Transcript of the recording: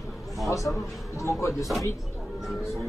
Oh, ça va. Il te manque quoi, 208?